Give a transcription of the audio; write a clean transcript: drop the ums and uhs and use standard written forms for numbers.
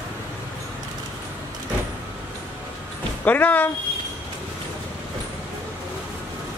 Kareena ma'am.